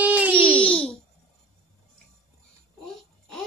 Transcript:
T.